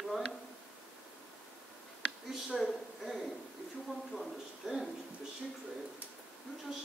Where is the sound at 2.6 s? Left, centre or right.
Centre.